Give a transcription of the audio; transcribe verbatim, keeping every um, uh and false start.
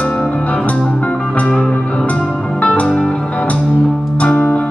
(no speech)